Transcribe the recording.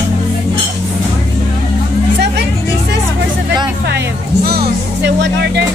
7 pieces for 75. Oh. So one order.